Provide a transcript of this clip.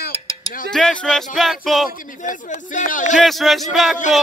Disrespectful. Disrespectful.